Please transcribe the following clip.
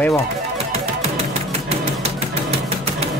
Huevo.